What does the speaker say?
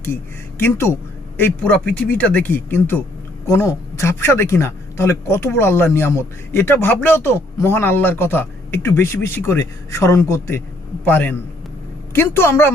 কিন্তু এই পুরা পৃথিবীটা দেখি, কিন্তু কোনো ঝাপসা দেখি না। তাহলে কত বড় আল্লাহর নিয়ামত! এটা ভাবলেও তো মহান আল্লাহর কথা একটু বেশি বেশি করে স্মরণ করতে পারেন। কিন্তু আমরা।